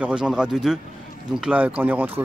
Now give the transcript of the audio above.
Rejoindre à 2-2. Donc là, quand on est rentré.